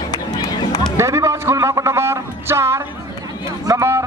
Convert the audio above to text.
Devi school माको number 4, number.